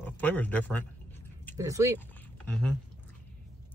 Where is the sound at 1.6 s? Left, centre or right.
Centre.